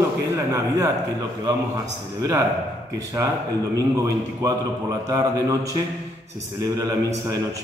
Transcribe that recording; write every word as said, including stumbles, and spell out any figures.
Lo que es la Navidad, que es lo que vamos a celebrar, que ya el domingo veinticuatro por la tarde, noche, se celebra la misa de noche.